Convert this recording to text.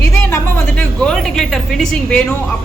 இதே நம்ம வந்துட்டு gold glitter finishing வேணும்.